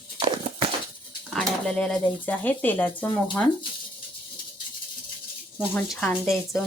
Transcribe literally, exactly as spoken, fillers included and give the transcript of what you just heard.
आणि आपल्याला याला द्यायचं आहे तेलाचं मोहन. मोहन छान द्यायचं.